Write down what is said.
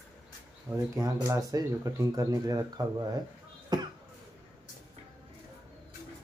और एक यहाँ ग्लास है जो कटिंग करने के लिए रखा हुआ है।